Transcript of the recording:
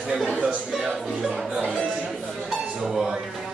Came and cussed me out when we were done. So.